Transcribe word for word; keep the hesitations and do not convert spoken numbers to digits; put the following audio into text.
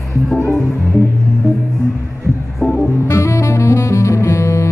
(no speech)